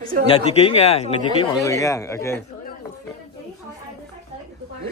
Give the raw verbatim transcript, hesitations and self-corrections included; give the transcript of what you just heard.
Nhà chị Ký nha, nhà chị Ký mọi người nha. Ok.